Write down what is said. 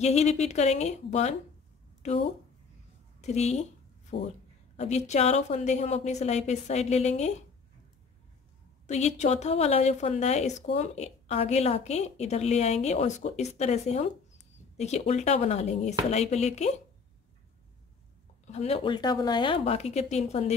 यही रिपीट करेंगे 1 2 3 4। अब ये चारों फंदे हम अपनी सिलाई पे इस साइड ले लेंगे। तो ये चौथा वाला जो फंदा है इसको हम आगे लाके इधर ले आएंगे और इसको इस तरह से हम देखिए उल्टा बना लेंगे। इस सिलाई पे लेके हमने उल्टा बनाया, बाकी के 3 फंदे।